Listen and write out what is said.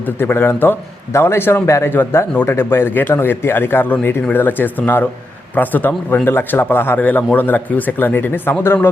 ఉధృతి పెరగడంతో ధవళేశ్వరం బ్యారేజ్ వద్ద 175 గేట్లను ఎత్తి అధికారులు నీటిని విడుదల చేస్తున్నారు. ప్రస్తుతం 2,16,300 క్యూసెక్ల నీటిని సముద్రంలో.